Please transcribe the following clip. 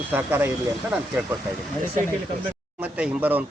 ಸಹಕಾರ ಇರಲಿ ಅಂತ ನಾನು ಕೇಳ್ಕೊಳ್ತಾ ಇದ್ದೀನಿ. ಮತ್ತು ಹಿಂಬರವನ್ನು.